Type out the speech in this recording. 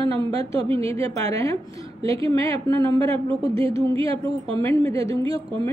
Number तो अभी नहीं दे पा रहे हैं, लेकिन मैं अपना नंबर आप लोग को दे दूंगी, आप लोग को कमेंट में दे दूंगी और कमेंट।